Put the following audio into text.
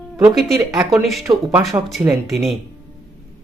প্রকৃতির একনিষ্ঠ উপাসক ছিলেন তিনি।